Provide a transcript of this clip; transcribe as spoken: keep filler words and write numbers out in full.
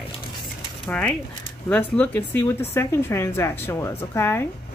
All right, let's look and see what the second transaction was, okay?